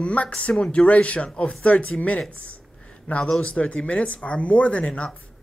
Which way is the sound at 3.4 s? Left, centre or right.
Left.